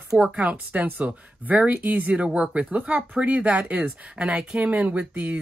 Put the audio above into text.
4-count stencil. Very easy to work with. Look how pretty that is. And I came in with these.